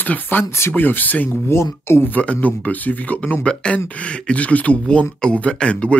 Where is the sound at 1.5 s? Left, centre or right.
Left.